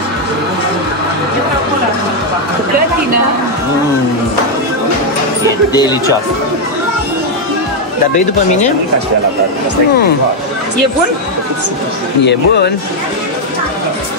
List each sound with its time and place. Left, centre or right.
5.7 s speech: centre
12.3 s speech: left